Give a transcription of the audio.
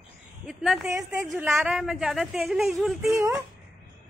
इतना तेज तेज झुला रहा है, मैं ज़्यादा तेज नहीं झूलती हूँ।